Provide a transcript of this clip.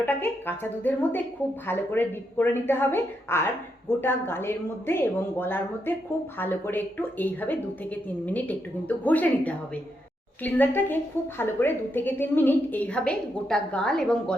ওটাকে কাঁচা দুধের মধ্যে খুব ভালো করে ডিপ করে নিতে হবে, আর গোটা গালের মধ্যে এবং গলার মধ্যে খুব ভালো করে একটু এইভাবে 2 থেকে 3 মিনিট একটু কিন্তু ঘষে নিতে হবে। ক্লিনজারটাকে খুব ভালো করে 2 থেকে 3 মিনিট এইভাবে গোটা গাল এবং গলা।